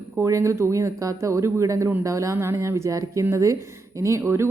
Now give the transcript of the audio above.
കോഴിയെങ്കിലും തൂങ്ങി നിൽക്കാത്ത ഒരു വീടെങ്കിലും ഉണ്ടാവില്ല എന്നാണ് ഞാൻ വിചാരിക്കുന്നത്. ഇനി ഒരു